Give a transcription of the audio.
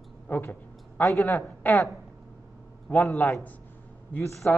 Okay, I'm gonna add one light. You